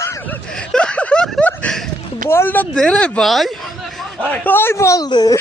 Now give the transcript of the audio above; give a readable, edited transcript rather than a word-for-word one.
বলটা দে রে ভাই, ওই বল দে।